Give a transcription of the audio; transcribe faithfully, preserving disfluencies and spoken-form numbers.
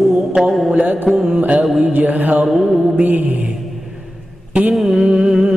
قولكم أو اجهروا به إن.